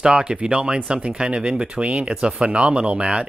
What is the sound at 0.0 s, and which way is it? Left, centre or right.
Speech, centre.